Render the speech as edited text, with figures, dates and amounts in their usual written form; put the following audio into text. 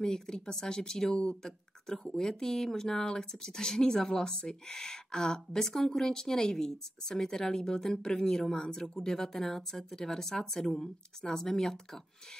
Mi některé pasáže přijdou tak trochu ujetý, možná lehce přitažený za vlasy. A bezkonkurenčně nejvíc se mi teda líbil ten první román z roku 1997 s názvem Jatka.